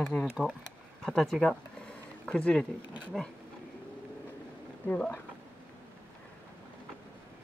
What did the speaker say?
削ると形が崩れていきますね。では。